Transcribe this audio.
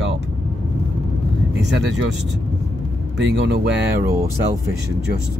Instead of just being unaware or selfish and just